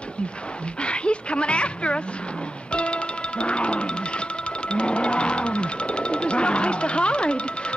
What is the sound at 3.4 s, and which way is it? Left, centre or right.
Music, left.